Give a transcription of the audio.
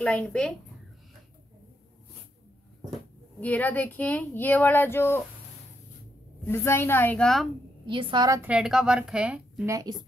Line पे घेरा देखें, ये वाला जो डिजाइन आएगा ये सारा थ्रेड का वर्क है। इस।